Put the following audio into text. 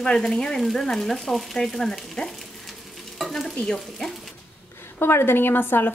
വഴുതനങ്ങ വെന്ത് നല്ല സോഫ്റ്റായിട്ട് വന്നിട്ടുണ്ട്. നമുക്ക് തീ ഓഫ് ചെയ്യാം. അപ്പോൾ വഴുതനങ്ങ മസാല.